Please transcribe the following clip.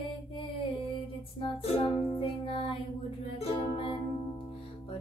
It's not something I would recommend. But